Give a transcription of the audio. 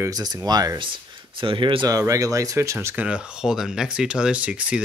Existing wires. So here's a regular light switch. I'm just going to hold them next to each other so you can see the